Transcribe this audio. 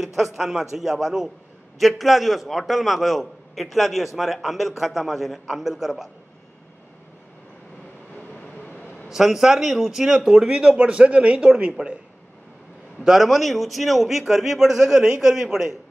તીર્થસ્થાનમાં જઈ આવવાનું. જેટલા દિવસ હોટલમાં ગયો એટલા દિવસ મારે આંબેલ ખાતામાં જઈને આંબેલ કરવાનું. સંસારની રુચિને તોડવી તો પડશે કે નહીં તોડવી પડે? ધર્મની રુચિને ઊભી કરવી પડશે કે નહીં કરવી પડે?